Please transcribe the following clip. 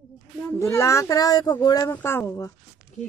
जो लाक रहा है गोड़े में का होगा?